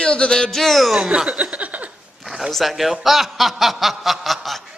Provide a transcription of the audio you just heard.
To their doom. How does that go?